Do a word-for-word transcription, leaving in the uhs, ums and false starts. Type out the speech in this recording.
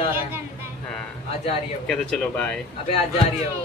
हाँ आज जा रही है। कहते चलो बाय। अबे आज जा रही है वो।